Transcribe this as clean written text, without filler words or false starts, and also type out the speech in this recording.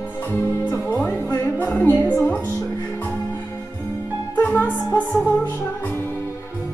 Твой выбор не из лучших. Ты нас послушай.